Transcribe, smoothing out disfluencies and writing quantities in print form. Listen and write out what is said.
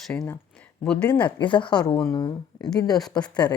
Будинок із охороною, відеоспостереженням.